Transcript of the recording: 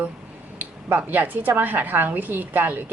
แบบอยากที่จะมาหาทางวิธีการหรือ